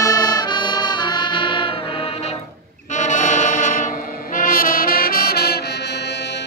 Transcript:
(no speech)